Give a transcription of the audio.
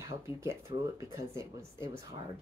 Help you get through it because it was hard.